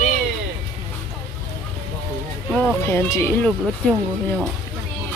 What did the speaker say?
Ô, khen chỉ lụp lút chung của nhau.